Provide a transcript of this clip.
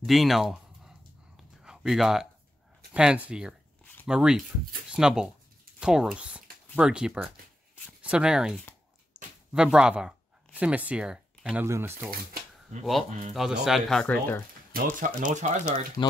Dino. We got Pansear, Mareep, Snubbull, Tauros, Birdkeeper, Soneri, Vibrava, Simisear, and a Lunastone. Well, that was a sad pack right there. No Charizard. No.